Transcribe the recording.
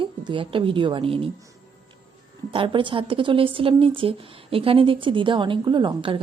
দু একটা ভিডিও বানিয়ে নিই। তারপরে ছাদ থেকে চলে এসেছিলাম নিচে। এখানে দেখছি দিদা অনেকগুলো লঙ্কার।